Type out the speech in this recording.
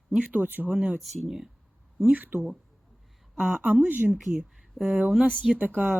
Ніхто цього не оцінює. Ніхто. А ми, жінки, у нас є така.